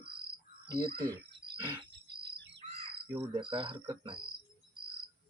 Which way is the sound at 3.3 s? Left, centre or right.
Right.